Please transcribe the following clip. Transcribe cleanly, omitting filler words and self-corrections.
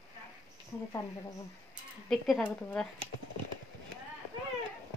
চান করাবো, দেখতে থাকো তোমরা।